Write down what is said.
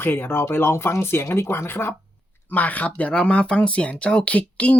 เคเดี๋ยวเราไปลองฟังเสียงกันดีกว่านะครับ มาครับ เดี๋ยวเรามาฟังเสียงเจ้า Kicking.